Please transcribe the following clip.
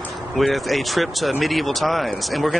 with a trip to medieval times, and we're going